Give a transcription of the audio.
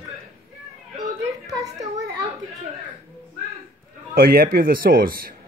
Well, just pasta without the chips. Are you happy with the sauce?